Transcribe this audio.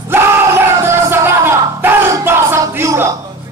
Lalang ri salana, darpa santiula.